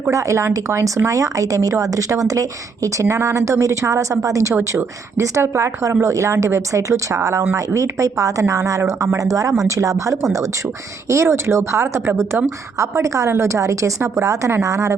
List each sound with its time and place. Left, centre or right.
0.1 s speech: right
11.1 s speech: right